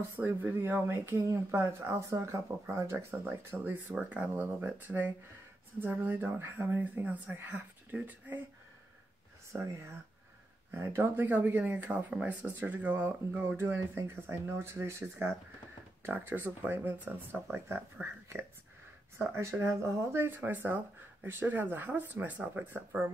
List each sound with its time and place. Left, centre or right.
0.1 s speech: right
4.1 s speech: right
6.8 s speech: centre
9.5 s speech: right
11.2 s speech: right
19.1 s speech: right